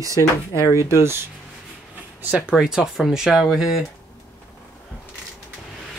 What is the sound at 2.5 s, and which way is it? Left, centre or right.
Speech, centre.